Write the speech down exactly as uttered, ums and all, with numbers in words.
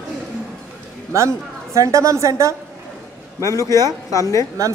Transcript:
Ma'am centre, ma'am centre, Ma'am look here, सामने। Ma'am.